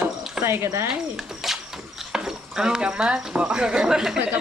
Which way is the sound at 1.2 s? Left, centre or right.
Centre.